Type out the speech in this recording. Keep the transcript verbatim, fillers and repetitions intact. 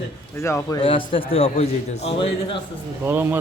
এই যে অফ হয়ে আস্তে আস্তে অফ হয়ে যাইতেছে। গরম।